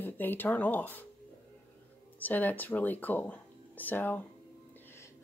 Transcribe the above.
They turn off. So that's really cool. So.